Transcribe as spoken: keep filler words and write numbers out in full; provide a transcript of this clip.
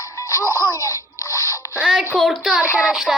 Brock oynarım. Ha, korktu arkadaşlar.